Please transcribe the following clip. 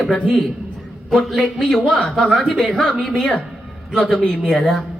ประที่ กฎเหล็กมีอยู่ว่าทหารทิเบตห้ามมีเมีย เราจะมีเมียแล้ว